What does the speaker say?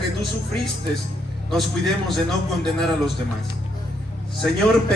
Que tú sufriste, nos cuidemos de no condenar a los demás. Señor,